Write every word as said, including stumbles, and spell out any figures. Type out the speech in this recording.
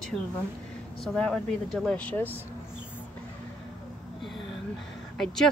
Two of them. So that would be the Delicious. And I just